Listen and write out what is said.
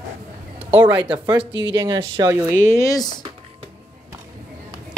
Alright, the first DVD I'm gonna show you is